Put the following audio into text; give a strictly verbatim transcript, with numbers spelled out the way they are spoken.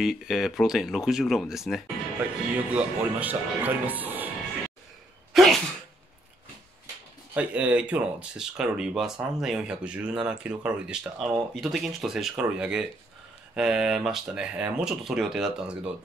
えー、プロテインろくじゅうグラムですね。はい、入浴が終わりました。帰ります。はい、えー、今日の摂取カロリーはさんぜんよんひゃくじゅうななキロカロリーでした。あの、意図的にちょっと摂取カロリー上げ、えー、ましたね。えー、もうちょっと取る予定だったんですけど、